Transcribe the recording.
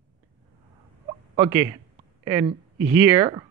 Okay, and here.